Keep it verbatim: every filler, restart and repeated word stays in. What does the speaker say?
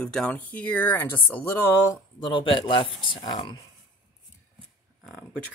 Move down here and just a little, little bit left, um, um, which.